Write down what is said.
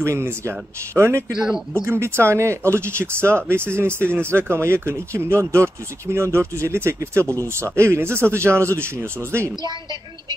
Güveniniz gelmiş. Örnek veriyorum, bugün bir tane alıcı çıksa ve sizin istediğiniz rakama yakın 2 milyon 400, 2 milyon 450 teklifte bulunsa evinizi satacağınızı düşünüyorsunuz, değil mi? Yani dediğim gibi.